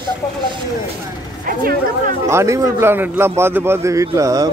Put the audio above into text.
Animal பிளானட்லாம் பார்த்து பார்த்து வீட்டில்.